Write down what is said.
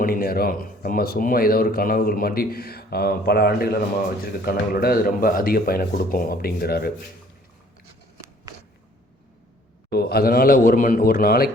மணி நேரம் நம்ம சும்மா ஏதோ ஒரு கனவுகள் மாட்டி பல ஆண்டுகளாக நம்ம வச்சுருக்க கனவுகளோட அது ரொம்ப அதிக பயனை கொடுக்கும் அப்படிங்கிறாரு. ஸோ அதனால் ஒரு நாளைக்கு.